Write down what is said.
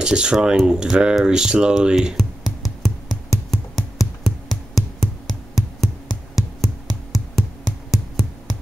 It's frying very slowly.